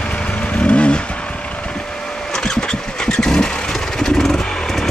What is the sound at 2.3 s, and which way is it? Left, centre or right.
Vehicle, centre.